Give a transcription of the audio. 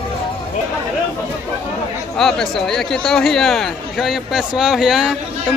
Ó, pessoal, e aqui tá o Rian. Joinha pro pessoal, Rian. Tamo